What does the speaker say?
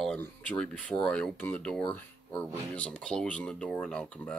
Right before I open the door, or right as I'm closing the door, and I'll come back.